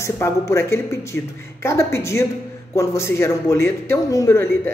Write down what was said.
Você pagou por aquele pedido. Cada pedido, quando você gera um boleto, tem um número ali.